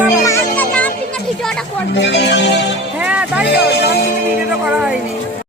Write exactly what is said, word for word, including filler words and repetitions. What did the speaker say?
ভিডিওটা করবে। হ্যাঁ, তাই তো, জাম্পিং ভিডিওটা করা হয়নি।